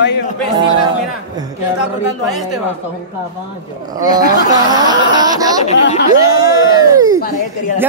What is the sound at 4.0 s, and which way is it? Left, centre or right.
Speech, centre.